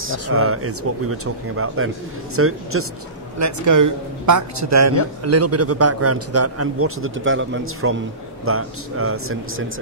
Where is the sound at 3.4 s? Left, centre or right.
Right.